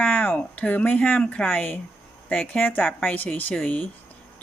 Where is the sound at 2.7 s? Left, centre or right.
Centre.